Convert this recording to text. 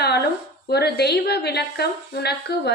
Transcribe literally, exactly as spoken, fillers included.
ஒரு தெய்வ விளக்கம் உனக்கு.